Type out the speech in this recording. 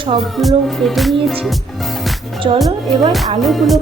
সবগুলো কেটে নিয়েছি। চলো এবার আলুগুলো।